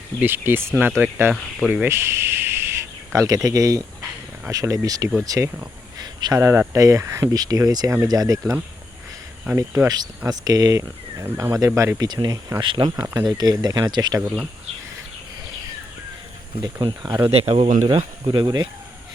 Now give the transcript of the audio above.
বৃষ্টি স্নাত একটা পরিবেশ। কালকে থেকেই আসলে বৃষ্টি পড়ছে, সারা রাতটাই বৃষ্টি হয়েছে আমি যা দেখলাম। আমি একটু আজকে আমাদের বাড়ির পিছনে আসলাম, আপনাদেরকে দেখানোর চেষ্টা করলাম। দেখুন, আরও দেখাবো বন্ধুরা ঘুরে ঘুরে।